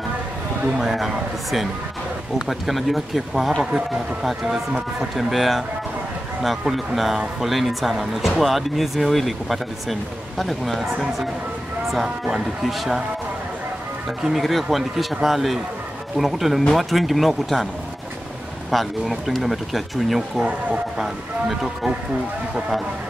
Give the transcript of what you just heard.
Huduma ya leseni, upatikanaji wake kwa hapa kwetu hatupate, lazima tufuate Mbeya na kule kuna foleni sana, unachukua hadi miezi 2 kupata leseni. Pale kuna sehemu za kuandikisha, lakini katika kuandikisha pale unakuta ni watu wengi mnaokutana pale, unakuta wengine wametokea Chunya huko wako pale, umetoka huku mko pale.